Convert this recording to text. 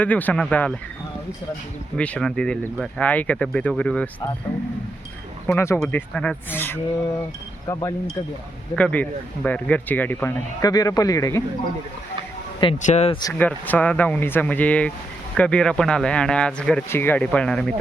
दिवसांना आता आलाय? विश्रांती दिली. बरं, आहे का तब्येत वगैरे व्यवस्थित? कोणासोबत दिसणार आज? कबालीन कबीर. कबीर. बरं, घरची गाडी पळणार आहे. कबीर पलीकडे की त्यांच्याच घरचा दावणीचा म्हणजे कबीरा पण आलाय आणि आज घरची गाडी पळणार मित्र.